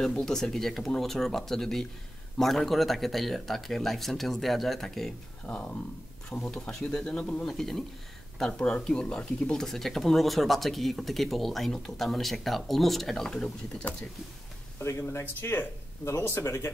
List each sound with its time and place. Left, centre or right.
0.0 s speech: centre
7.4 s speech: centre
14.8 s speech: left